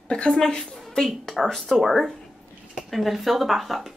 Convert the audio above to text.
Because my feet are sore, I'm going to fill the bath up.